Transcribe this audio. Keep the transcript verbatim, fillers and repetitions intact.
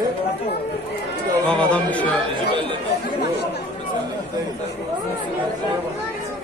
Bak adam bir şey yapıyor.